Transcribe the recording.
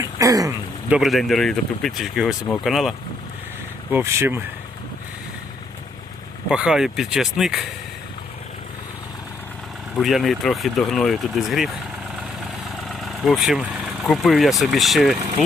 Добрий день, дорогі підписчики, гості мого каналу. В общем, пахаю під часник. Бур'яни трохи догною туди згріб. В общем, купив я собі ще плуг.